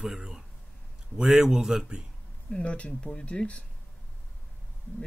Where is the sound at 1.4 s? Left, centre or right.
Centre.